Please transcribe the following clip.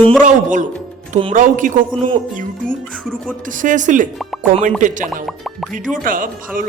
তোমরাও বলো, তোমরাও কি কখনো ইউটিউব শুরু করতে চেয়েছিলে? কমেন্টে জানাও। ভিডিওটা ভালো।